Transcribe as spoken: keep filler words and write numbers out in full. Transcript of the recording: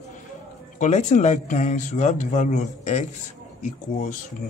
Collecting like terms, we have the value of x equals one.